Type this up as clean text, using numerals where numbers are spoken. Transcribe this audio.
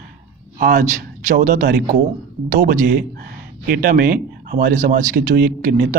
आज 14 तारीख को 2 बजे एटा में हमारे समाज के जो एक नेता।